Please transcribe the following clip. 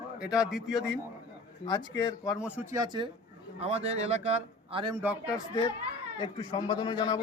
এটা দ্বিতীয় দিন। আজকের কর্মসূচি আছে আমাদের এলাকার RM ডক্টরসদের একটু সম্বোধনা জানাবো।